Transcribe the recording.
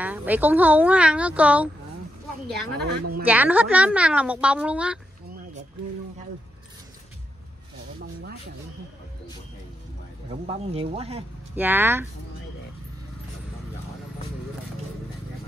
Bị con hưu nó ăn á cô. Bông vàng đó hả? Dạ nó thích lắm, nó ăn là một bông luôn á. Bông mai đẹp ghê luôn thôi. Trời ơi, bông quá trời luôn. Rụng bông nhiều quá ha. Dạ.